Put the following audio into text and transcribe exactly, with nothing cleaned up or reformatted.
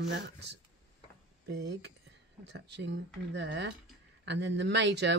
That big, attaching there, and then the major.